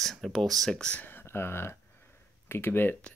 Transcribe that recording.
They're both 6 gigabit.